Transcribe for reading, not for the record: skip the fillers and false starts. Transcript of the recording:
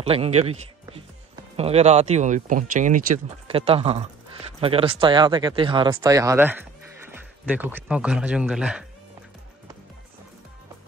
लगेंगे अभी। मगर रात ही होगी पहुंचेंगे नीचे तो। कहता हाँ। मैं क्या रास्ता याद है? कहते हाँ रास्ता याद है। देखो कितना घना जंगल है।